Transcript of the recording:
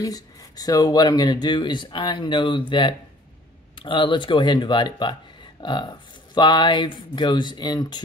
So what I'm going to do is I know that, let's go ahead and divide it by 5 goes into